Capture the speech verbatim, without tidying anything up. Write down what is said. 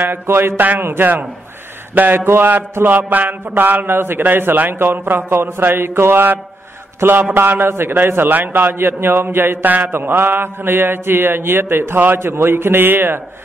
គួយតាំងអញ្ចឹង ដែលគាត់ធ្លាប់បានផ្ដល់នៅសេចក្តីស្រឡាញ់កូនប្រុសកូនស្រី គាត់ធ្លាប់ផ្ដល់នៅសេចក្តីស្រឡាញ់ដល់ញាតិញោមយាយតាទាំងអស់គ្នាជាញាតិធម៌ជាមួយគ្នា។